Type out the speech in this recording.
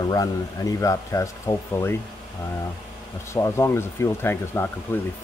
Run an EVAP test, hopefully, as long as the fuel tank is not completely